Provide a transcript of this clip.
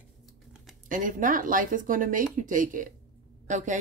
And if not, life is going to make you take it. Okay?